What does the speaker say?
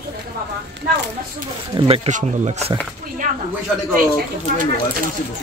ব্যাগটা সুন্দর লাগছে।